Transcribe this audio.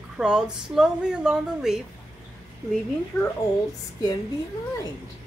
crawled slowly along the leaf, leaving her old skin behind.